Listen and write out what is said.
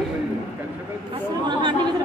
ହାଣ୍ଡି ଭିତରେ।